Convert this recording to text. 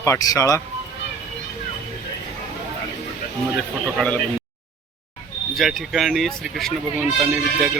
पाठशाळा मध्ये फोटो काढायला बंद. ज्या ठिकाणी श्रीकृष्ण भगवंताने विद्या.